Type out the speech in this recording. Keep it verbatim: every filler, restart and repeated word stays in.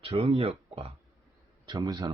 정의역과 정문선.